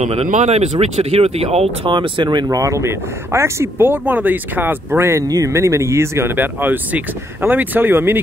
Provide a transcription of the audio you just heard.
And my name is Richard here at the Oldtimer Centre in Rydalmere. I actually bought one of these cars brand new many, many years ago in about 06. And let me tell you, a Mini